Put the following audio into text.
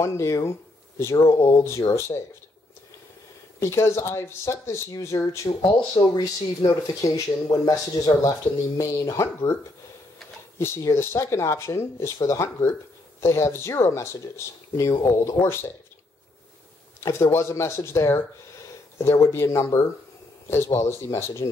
1 new, 0 old, 0 saved. Because I've set this user to also receive notification when messages are left in the main hunt group, you see here the second option is for the hunt group. They have 0 messages, new, old, or saved. If there was a message there, there would be a number as well as the message.